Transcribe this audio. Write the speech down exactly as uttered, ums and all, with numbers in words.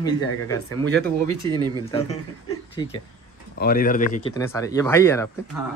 मिल जाएगा घर से, मुझे तो वो भी चीज़ नहीं मिलता था। ठीक है, और इधर देखिए कितने सारे, ये भाई है आपके? हाँ।